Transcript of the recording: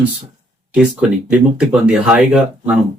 తీసుకొని విముక్తి పొంది హాయిగా మనం.